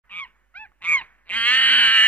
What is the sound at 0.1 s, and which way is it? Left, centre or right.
Goose, left.